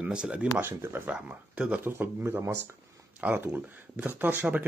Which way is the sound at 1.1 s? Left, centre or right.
Right.